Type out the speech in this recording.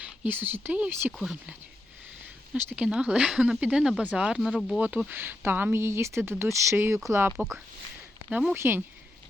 Її сусід, та її всі кормлять. Вона ж таке нагле, вона піде на базар, на роботу, там їй їсти дадуть шию, клапок. Да, Мухень?